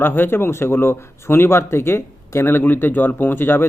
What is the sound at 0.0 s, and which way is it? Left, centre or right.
A man's voice, left.